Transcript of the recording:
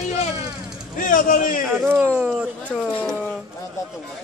Via da lì! Ha rotto.